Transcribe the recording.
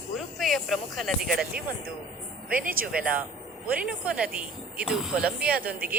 ಉರುಗ್ವೆಯ ಪ್ರಮುಖ ನದಿಗಳಲ್ಲಿ ಒಂದು. ವೆನೆಜುವೆಲಾ. ಒರಿನೊಕೊ ನದಿ, ಇದು ಕೊಲಂಬಿಯಾದೊಂದಿಗೆ.